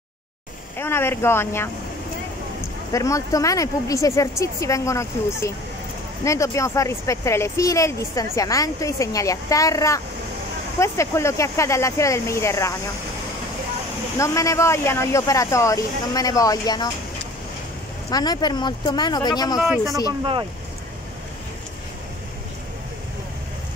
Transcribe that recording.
È una vergogna. Per molto meno i pubblici esercizi vengono chiusi. Noi dobbiamo far rispettare le file, il distanziamento, i segnali a terra. Questo è quello che accade alla Fiera del Mediterraneo. Non me ne vogliano gli operatori, non me ne vogliano. Ma noi per molto meno veniamo chiusi. Sono con voi.